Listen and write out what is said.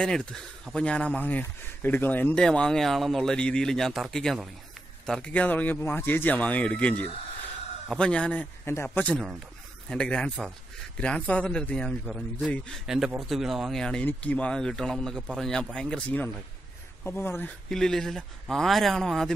എടുത്ത്. അപ്പോൾ ഞാൻ ആ മാങ്ങ എടുക്കണം, എന്റെ മാങ്ങയാണെന്നുള്ള രീതിയിൽ ഞാൻ തർക്കിക്കാൻ തുടങ്ങിയപ്പം ആ ചേച്ചി ആ മാങ്ങ എടുക്കുകയും ചെയ്തു. അപ്പം ഞാൻ എന്റെ അപ്പച്ചനുണ്ട്, എന്റെ ഗ്രാൻഡ് ഫാദറിന്റെ അടുത്ത് ഞാൻ പറഞ്ഞു, ഇത് എന്റെ പുറത്ത് വീണ മാങ്ങയാണ്, എനിക്ക് ഈ മാങ്ങ കിട്ടണം എന്നൊക്കെ പറഞ്ഞ് ഞാൻ ഭയങ്കര സീനുണ്ടാക്കി. അപ്പോൾ പറഞ്ഞു, ഇല്ല ഇല്ല ഇല്ല, ആരാണോ ആദ്യം